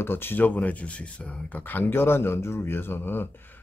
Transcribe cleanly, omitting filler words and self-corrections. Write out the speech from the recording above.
더 지저분해질 수 있어요. 그러니까 간결한 연주를 위해서는.